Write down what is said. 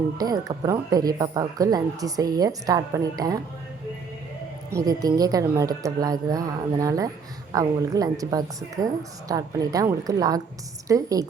அதுக்கப்புறம் பெரிய பாப்பாவுக்கு லஞ்சு செய்ய ஸ்டார்ட் பண்ணிட்டேன். இது திங்கக்கிழமை எடுத்த விலாக் தான். அதனால் அவங்களுக்கு லஞ்ச் பாக்ஸுக்கு ஸ்டார்ட் பண்ணிட்டேன். அவங்களுக்கு லாஸ்ட்டு.